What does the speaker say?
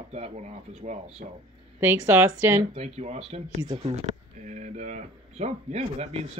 That one off as well. So thanks, Austin. Yeah, thank you, Austin. He's a hoot. And so, yeah, with that being said.